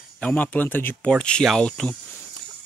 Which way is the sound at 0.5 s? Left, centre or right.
Left.